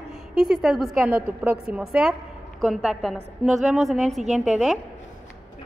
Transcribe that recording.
Y si estás buscando tu próximo SEAT, contáctanos. Nos vemos en el siguiente de...